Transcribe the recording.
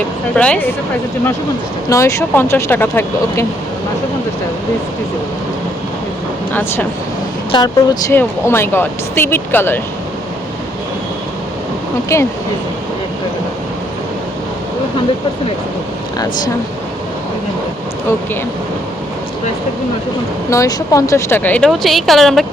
Price? এটা price হচ্ছে 950 টাকা। 950 টাকা থাকবে, ওকে। 950 টাকা স্টিচেবল। আচ্ছা, তারপর হচ্ছে, oh my God, সিবিট colour, okay. 100% export. আচ্ছা, ওকে। প্রাইস থাকবে 950। 950 টাকা। এটা হচ্ছে এই কালার আমরা।